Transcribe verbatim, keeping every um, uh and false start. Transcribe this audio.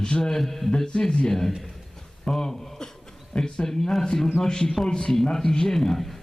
Że decyzję o eksterminacji ludności polskiej na tych ziemiach.